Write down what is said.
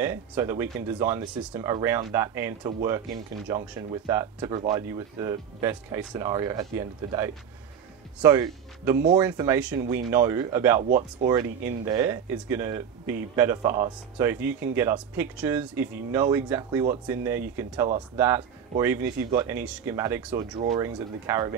So that we can design the system around that and to work in conjunction with that to provide you with the best case scenario at the end of the day. So the more information we know about what's already in there is going to be better for us. So if you can get us pictures, if you know exactly what's in there, you can tell us that, or even if you've got any schematics or drawings of the caravan.